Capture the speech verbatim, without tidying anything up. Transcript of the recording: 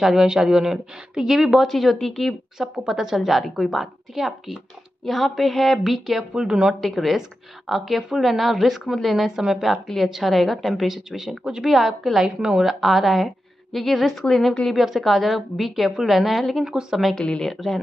शादी वाली शादी होने वाली, तो ये भी बहुत चीज़ होती है कि सबको पता चल जा रही कोई बात, ठीक है आपकी। यहाँ पे है be careful, do not take risk. Careful रहना, रिस्क मत लेना इस समय पे आपके लिए अच्छा रहेगा। टेम्प्रेरी सिचुएशन कुछ भी आपके लाइफ में हो रहा आ रहा है, या ये रिस्क लेने के लिए भी आपसे कहा जा रहा है बी केयरफुल रहना है, लेकिन कुछ समय के लिए रहना।